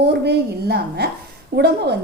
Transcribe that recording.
சோர்வே இல்லாமல் உடம்பை வந்து.